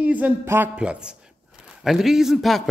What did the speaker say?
Riesen Parkplatz. Ein riesen Parkplatz.